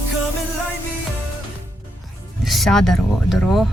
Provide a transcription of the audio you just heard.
Вся дорога.